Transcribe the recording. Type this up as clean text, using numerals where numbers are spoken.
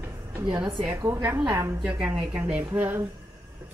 Giờ nó sẽ cố gắng làm cho càng ngày càng đẹp hơn.